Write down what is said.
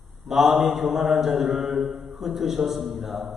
마음이 교만한 자들을 흩으셨습니다.